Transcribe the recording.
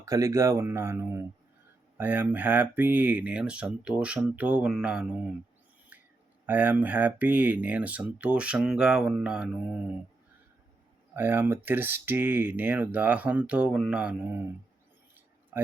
ఆకలిగా ఉన్నాను. I am happy. నేను సంతోషంతో ఉన్నాను. I am happy. నేను సంతోషంగా ఉన్నాను. I am thirsty. నేను దాహంతో ఉన్నాను.